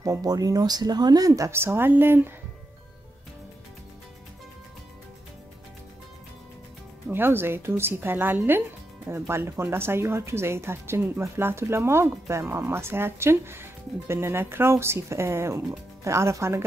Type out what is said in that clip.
ቦምቦሊኖ ስለሆነ እንጠብሰዋለን። ይኸው ዘይቱ ሲፈላልን ባለፈው እንዳሳየኋችሁ ዘይታችን መፍላቱን ለማወቅ በማማሰያችን ብንነክረው አረፋ ነገር።